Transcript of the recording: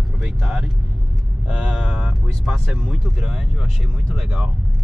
Aproveitarem. O espaço é muito grande, eu achei muito legal.